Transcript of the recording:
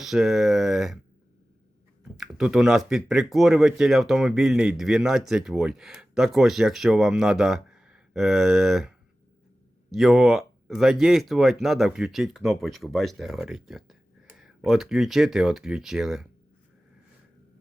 Тут у нас підприкурюватель автомобільний 12 вольт. Також, якщо вам треба його задействувати, треба включити кнопочку. Бачите, горить. От. Отключити, отключили.